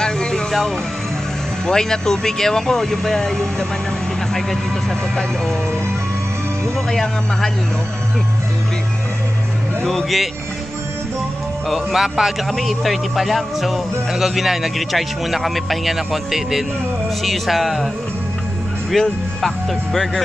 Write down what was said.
Tubig daw. Buhay na tubig. Ewan ko, yung ba yung laman ng pinakarga dito sa Total o siguro kaya nga mahal, no? Tubig. Lugi. Oh, mapaga kami, 8:30 pa lang. So, ano gagawin namin? Nag-recharge muna kami, pahinga ng konti. Then, see you sa Grilled Factory Burger.